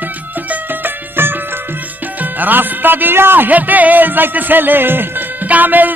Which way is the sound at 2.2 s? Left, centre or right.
Right.